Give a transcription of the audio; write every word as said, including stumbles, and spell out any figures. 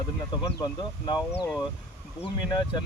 ಅದನ್ನು ತಗೊಂಡು ಬಂದು ನಾವು ಭೂಮಿನ ಚೆನ್ನಾಗಿ.